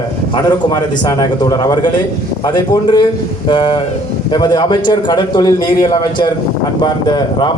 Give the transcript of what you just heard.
அனுரகுமார திசாநாயக்க தோழர் அவர்களே, அதே போன்று எமது அமைச்சர் கடற்தொழில் நீரியல் அமைச்சர் அன்பார்ந்த ராம்.